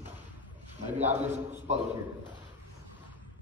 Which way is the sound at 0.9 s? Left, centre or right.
Right.